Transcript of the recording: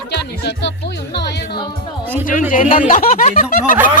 Coj niam ntxawm tuaj pub yus noj thiab los. Ntses ntau ntau.